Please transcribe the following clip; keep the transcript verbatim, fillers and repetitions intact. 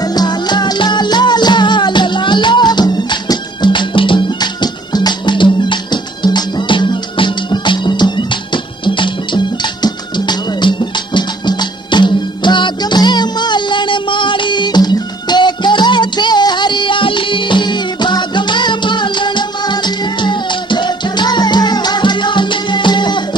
ला ला ला ला ला ला ला। बाग में मालन माली देख रहे थे हरियाली, बाग में मालन माली देख रहे थे हरियाली।